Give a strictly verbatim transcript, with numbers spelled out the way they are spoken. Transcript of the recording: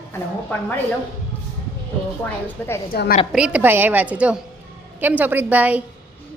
અને હું પણ મળી લઉં. તો કોણ આવ્યું છે બતાવી દે. જો, અમારા પ્રીતભાઈ આવ્યા છે. જો, કેમ છો પ્રીતભાઈ?